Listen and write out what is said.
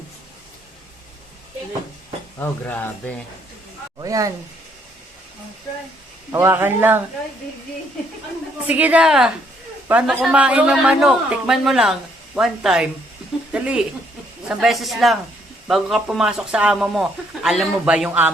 Oh, grabe. O yan. Hawakan lang. Sige na. Paano kumain ng manok? Tikman mo lang. One time. Dali. Isang beses lang. Bago ka pumasok sa amo mo. Alam mo ba yung amo?